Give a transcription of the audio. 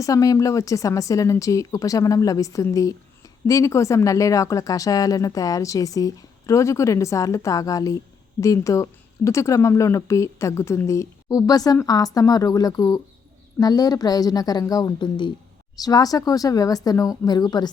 సమయంలో వచ్చే సమస్యల నుంచి ఉపశమనం లభిస్తుంది. దీనికోసం నల్లేరు ఆకుల కషాయాలను తయారు చేసి రోజుకు 2 సార్లు తాగాలి. దీంతో ఋతుక్రమంలో నొప్పి తగ్గుతుంది. ఉబ్బసం, ఆస్తమా రోగులకు నల్లేరు ప్రయోజనకరంగా ఉంటుంది. శ్వాసకోశ వ్యవస్థను మెరుగుపరుస్తుంది.